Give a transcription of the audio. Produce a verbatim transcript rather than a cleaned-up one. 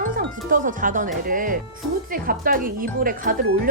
항상 붙어서 자던 애를 굳이 갑자기 이불에 가드를 올려.